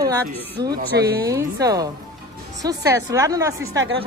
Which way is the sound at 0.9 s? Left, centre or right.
Right.